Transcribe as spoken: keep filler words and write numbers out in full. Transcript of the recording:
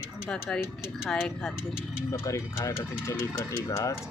बकरी के खाए खातिर। बकरी के खाए खातिर चली कटी घास।